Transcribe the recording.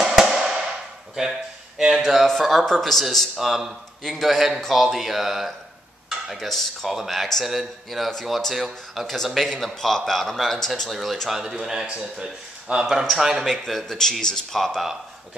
Okay, and for our purposes, you can go ahead and call the, I guess, call them accented, you know, if you want to, because I'm making them pop out. I'm not intentionally really trying to do an accent, but I'm trying to make the cheeses pop out.